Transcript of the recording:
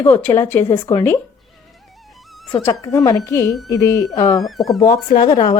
వచ్చేలా చేసేసుకోండి. సో చక్కగా మనకి ఇది ఒక బాక్స్ లాగా రావాలి.